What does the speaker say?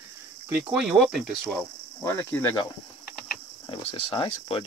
Clicou em Open, pessoal. Olha que legal. Aí você sai, você pode.